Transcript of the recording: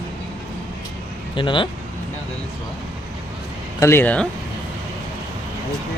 ఏంటన్నా? కల్లీరా?